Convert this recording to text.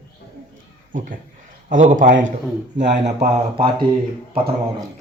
Okay, అదొక point ఆయన party పతనం అవడానికి.